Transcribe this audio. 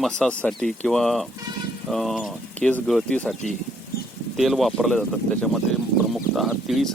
मसाजसाठी किंवा केस गळतीसाठी तेल वापरले जातात. त्याच्यामध्ये प्रमुखतः तिळीचं.